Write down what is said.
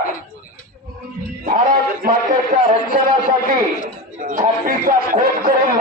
भारत मातेच्या रक्षणासाठी छातीचा कोट करून.